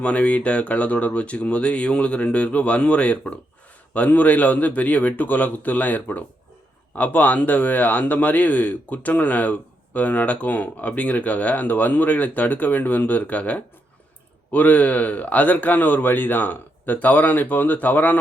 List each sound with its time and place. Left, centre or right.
0.0 s speech: left